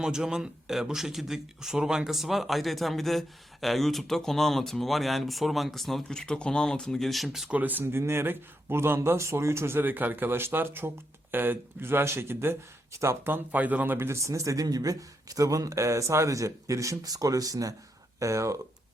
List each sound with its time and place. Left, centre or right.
0.0 s speech: centre
7.5 s speech: right
13.2 s speech: right
18.2 s speech: right